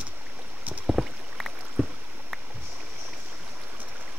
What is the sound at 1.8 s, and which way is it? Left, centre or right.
Rowboat, right.